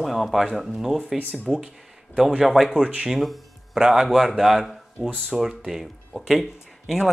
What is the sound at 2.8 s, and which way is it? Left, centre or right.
Speech, right.